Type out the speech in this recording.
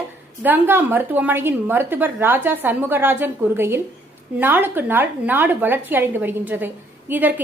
கங்கா மருத்துவமனையின் மருத்துவர் ராஜா சண்முகராஜன் கூறுகையில், நாளுக்கு நாள் நாடு வளர்ச்சி அடைந்து வருகின்றது. இதற்கு